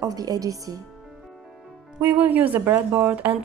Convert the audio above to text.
of the ADC. We will use a breadboard and